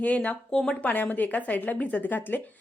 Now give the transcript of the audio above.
हे ना कोमट पाण्यामध्ये एका साईडला भिजत घातले.